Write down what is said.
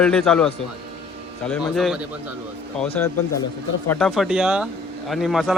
Day चालू असतो. चालेल, म्हणजे पावसामध्ये पण चालू असतं. पावसाळ्यात पण चालू असतो. तर फटाफट या आणि मसाला.